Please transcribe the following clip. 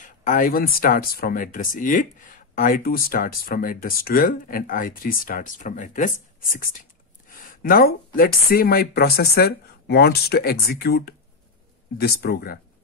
I1 starts from address 8, I2 starts from address 12, and I3 starts from address 16. Now, let's say my processor wants to execute this program.